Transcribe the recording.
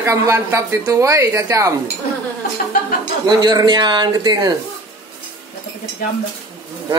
Kamu mantap itu, woi, cacam. Ngunjur nian keting. Dapat jam dah.